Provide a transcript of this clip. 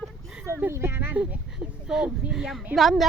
ส่งนี่แม่อันนั้นไหมส่งสี่เหลี่ยมแม่ ดำแด